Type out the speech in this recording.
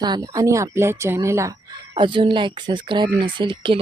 आणि आपल्या चॅनलला अजून लाईक, सबस्क्राईब नसेल केलं.